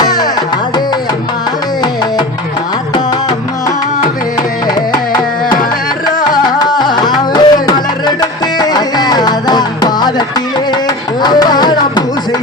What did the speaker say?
அதே அம்மாவே, ஆத்தா அம்மாவே. மலரா மலரெடுத்து உன் பாதத்திலே அம்மா பூசை.